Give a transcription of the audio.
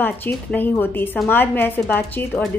बातचीत नहीं होती। समाज में ऐसे बातचीत और।